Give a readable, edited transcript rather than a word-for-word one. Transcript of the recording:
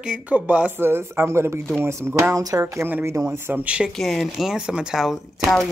Kielbasas. I'm going to be doing some ground turkey. I'm going to be doing some chicken and some Italian.